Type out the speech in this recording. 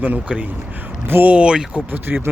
Україні. Бойко потрібен.